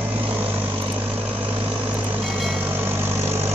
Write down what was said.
(no speech)